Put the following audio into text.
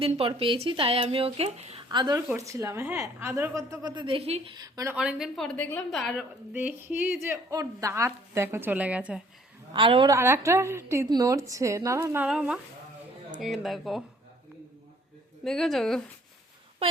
দিন পর পেয়েছি, তাই আমি ওকে আদর করছিলাম। হ্যাঁ, আদর করতে করতে দেখি, মানে অনেকদিন পর দেখলাম তো, আর দেখি যে ওর দাঁত দেখো চলে গেছে, আর ওর আর একটা টিথ নড়ছে। না না না মা, এই দেখো, দেখেছো?